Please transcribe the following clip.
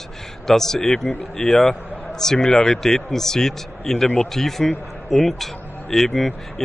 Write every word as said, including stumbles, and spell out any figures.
Dass eben er Similaritäten sieht in den Motiven und eben